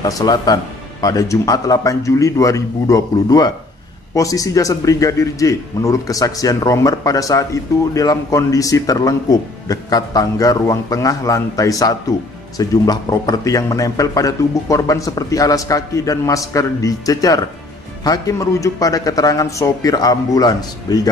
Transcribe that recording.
Selatan pada Jumat 8 Juli 2022. Posisi jasad Brigadir J menurut kesaksian Romer pada saat itu dalam kondisi terlengkup dekat tangga ruang tengah lantai 1. Sejumlah properti yang menempel pada tubuh korban seperti alas kaki dan masker dicecar. Hakim merujuk pada keterangan sopir ambulans.